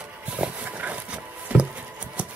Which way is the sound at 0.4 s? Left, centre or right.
Right.